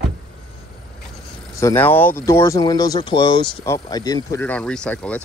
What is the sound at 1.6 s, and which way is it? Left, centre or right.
Speech, centre.